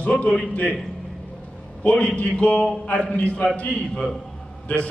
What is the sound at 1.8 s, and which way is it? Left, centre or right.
A man's voice, left.